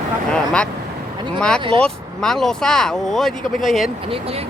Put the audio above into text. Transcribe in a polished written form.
มาร์คโรซ่าโอ้ยนี่ก็ไม่เคยเห็น อันนี้เขาเรียก